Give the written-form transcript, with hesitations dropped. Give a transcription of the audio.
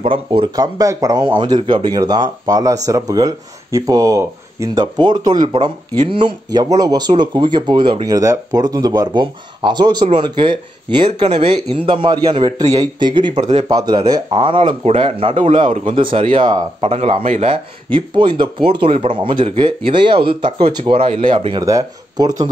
படம் ஒரு கம்பேக் படமும் அமைஞ்சிருக்கு அப்படிங்கிறது தான் பல சிறப்புகள். இப்போது இந்த போர் தொழில் படம் இன்னும் எவ்வளோ வசூலை குவிக்க போகுது அப்படிங்கிறத பொறுத்து வந்து பார்ப்போம். அசோக் செல்வனுக்கு ஏற்கனவே இந்த மாதிரியான வெற்றியை தெகிடி படத்திலே பார்த்துட்டாரு. ஆனாலும் கூட நடுவில் அவருக்கு வந்து சரியாக படங்கள் அமையல. இப்போ இந்த போர் தொழில் படம் அமைஞ்சிருக்கு. இதையாவது தக்க வச்சுக்குவாரா இல்லையா அப்படிங்கிறத பொறுத்து வந்து.